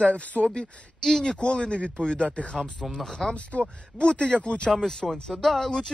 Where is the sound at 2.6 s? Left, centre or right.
Centre.